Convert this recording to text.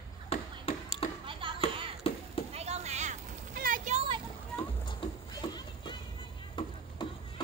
Quay con nè. Quay con nè. Hello chú, quay con chú.